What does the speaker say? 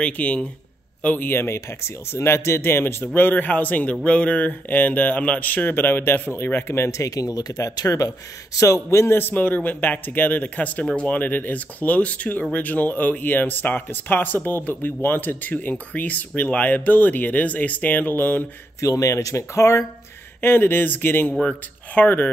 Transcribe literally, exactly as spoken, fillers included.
Breaking O E M apex seals, and that did damage the rotor housing, the rotor, and uh, I'm not sure, but I would definitely recommend taking a look at that turbo. So when this motor went back together, the customer wanted it as close to original O E M stock as possible, but we wanted to increase reliability. It is a standalone fuel management car, and it is getting worked harder.